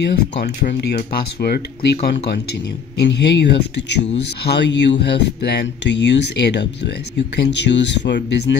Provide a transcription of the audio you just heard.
You have confirmed your password, click on continue. In here you have to choose how you have planned to use AWS. You can choose for business.